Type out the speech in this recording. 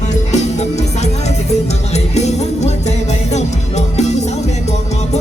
กับภาษาไทยจะขึ้นมาใหม่ผู้พันหัวใจไว้น้องน้องผู้สาวแม่กองนอ